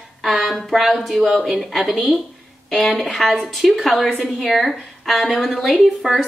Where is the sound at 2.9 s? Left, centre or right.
Centre.